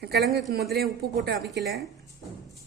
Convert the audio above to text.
கிழங்குக்கு முதலே உப்பு போட்டு அவிக்கலை.